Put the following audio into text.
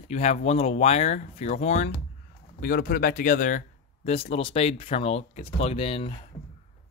You have one little wire for your horn. We go to put it back together. This little spade terminal gets plugged in.